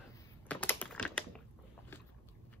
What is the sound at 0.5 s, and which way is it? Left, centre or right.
Typing, centre.